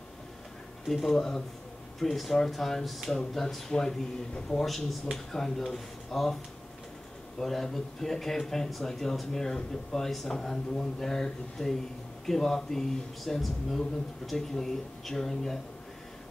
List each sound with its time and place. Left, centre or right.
0.8 s speech: centre
7.3 s speech: centre